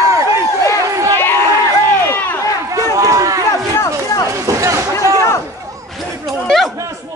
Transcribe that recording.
Get out, get out, get out, get out, get out.